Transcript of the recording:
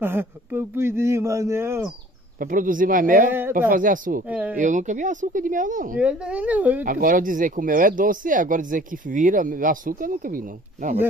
Para produzir mais mel. Para produzir mais mel? É, para fazer açúcar. É. Eu nunca vi açúcar de mel, não. Eu não. Agora eu dizer que o mel é doce, agora dizer que vira açúcar, eu nunca vi, não. Não,